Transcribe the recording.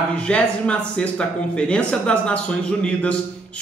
26ª Conferência das Nações Unidas.